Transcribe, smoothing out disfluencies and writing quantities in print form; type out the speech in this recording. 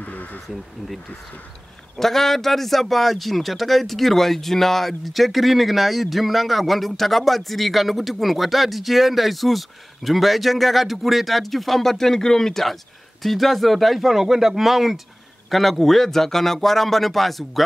Ambulances in the district. Takatarisa pachinhu chatakaitikirwa ichi chekiriniki naED Mnangagwa, ndekuti takabatsirika nekuti kunhu kwataa tichienda isusu, nzvimbo yaichange yakati kure, tichifamba 10 kilometers, tichitarisa kuti aifanirwa kuenda kuMount kana kuHwedza kana kwaramba nepasi.